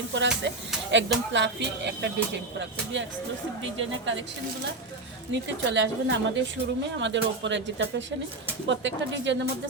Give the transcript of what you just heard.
করা আছে, একদম ফ্লাফি একটা ডিজাইন করা। খুবই এক্সক্লুসিভ ডিজাইনের কালেকশনগুলো নিতে চলে আসবেন আমাদের শোরুমে, আমাদের অপরাজিতা ফ্যাশনে। প্রত্যেকটা ডিজাইনের মধ্যে।